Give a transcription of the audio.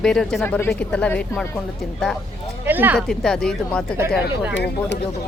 ಬೇರೆಯವ್ರ ಜನ ಬರಬೇಕಿತ್ತಲ್ಲ, ವೇಟ್ ಮಾಡಿಕೊಂಡು ತಿಂತ ತಿಂತ ತಿಂತ ಅದು ಇದು ಮಾತುಕತೆ ಆಡ್ಕೊಂಡು ಒಬ್ಬೊಬ್ರಿಗೆ ಒಬ್ಬೊಬ್ರು.